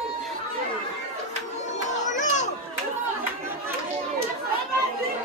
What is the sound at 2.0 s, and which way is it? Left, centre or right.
Children playing, left.